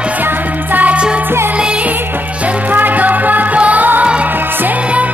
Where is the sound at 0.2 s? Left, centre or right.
Right.